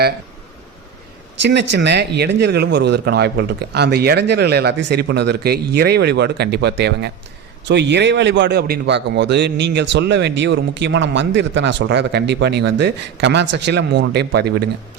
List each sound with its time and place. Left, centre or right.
1.4 s a man's voice: right